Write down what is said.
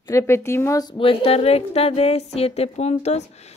Repetimos vuelta recta de 7 puntos.